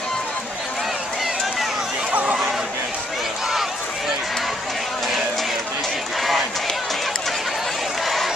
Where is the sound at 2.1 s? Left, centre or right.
Right.